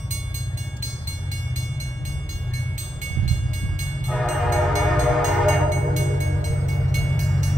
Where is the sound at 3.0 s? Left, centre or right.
Right.